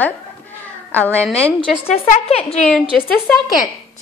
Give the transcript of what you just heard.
A lemon. Just a second, June. Just a second.